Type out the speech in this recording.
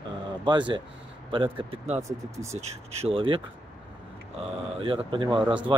базе порядка 15 тысяч человек. Я так понимаю, раз-два.